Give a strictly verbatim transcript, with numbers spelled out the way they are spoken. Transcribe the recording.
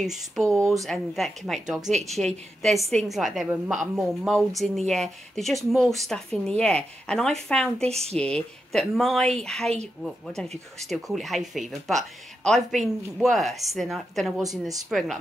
Spores, and that can make dogs itchy. There's things like there are more molds in the air. There's just more stuff in the air. And I found this year that my hay, well, I don't know if you still call it hay fever, but I've been worse than I, than I was in the spring. Like